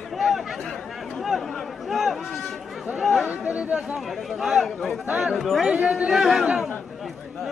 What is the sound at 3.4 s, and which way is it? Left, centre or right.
Chatter, right.